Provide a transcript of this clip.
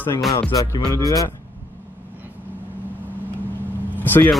Thing loud. Zach, you want to do that? So yeah,